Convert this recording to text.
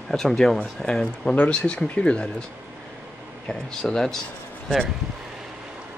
That's what I'm dealing with. And we'll notice whose computer that is. Okay, so that's there.